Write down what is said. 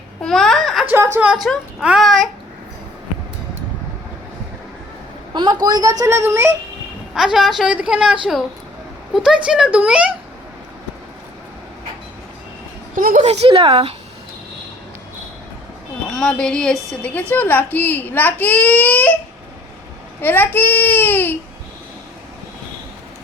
মা আছো আছো আছো, আয়। মামা কই গেছিলে তুমি? আসো আসো, এখানে আসো। কোথায় ছিল তুমি? তুমি কোথায় ছিলা? মাম্মা বেরিয়ে এসছে, দেখেছো? Lucky, lucky, a lucky.